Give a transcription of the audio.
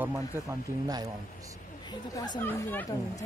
Month चाहिँ continue नै आयो आउनुपर्छ। तपाईँ आसाम एजेन्सीबाट हुनुहुन्छ?